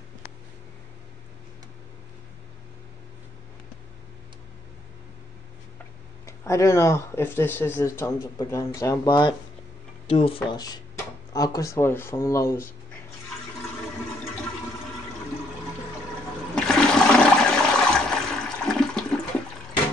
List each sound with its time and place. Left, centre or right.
6.2 s speech: centre
16.5 s toilet flush: centre